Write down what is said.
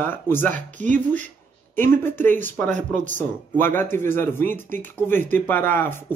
Os arquivos MP3 para a reprodução. O HTV020 tem que converter para o